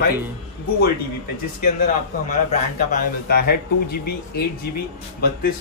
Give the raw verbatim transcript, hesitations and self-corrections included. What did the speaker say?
Google TV पे, जिसके अंदर आपको हमारा ब्रांड का पैनल मिलता है to G B, eight G B, बत्तीस।